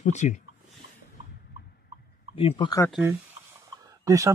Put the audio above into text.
Puțin. Din păcate, deci.